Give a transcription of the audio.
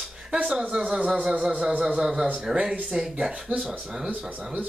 Ready, set, go.